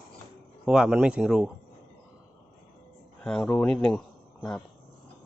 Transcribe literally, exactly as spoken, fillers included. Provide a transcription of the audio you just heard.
เพราะว่ามันไม่ถึงรู ห่างรูนิดนึงนะครับ